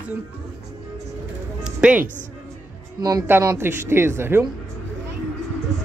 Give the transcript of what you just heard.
Pense. O nome tá numa tristeza, viu?